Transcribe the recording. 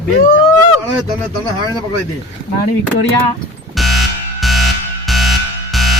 બેન, તને હાણીને પકડાઈ દે. રાણી વિક્ટોરિયા.